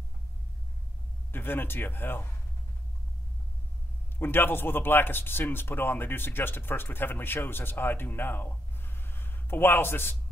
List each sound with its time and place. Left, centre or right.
1.3 s a man's voice: left
4.2 s a man's voice: left